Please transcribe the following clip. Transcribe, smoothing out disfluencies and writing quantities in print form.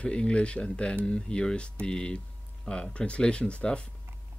To English, and then here is the translation stuff.